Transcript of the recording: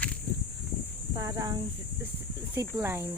Parang zip line.